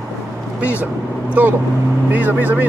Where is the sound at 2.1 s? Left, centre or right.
Right.